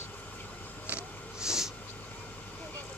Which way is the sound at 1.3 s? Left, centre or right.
Centre.